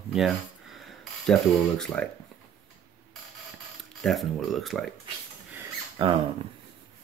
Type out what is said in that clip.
Yeah, it's definitely what it looks like. Definitely what it looks like.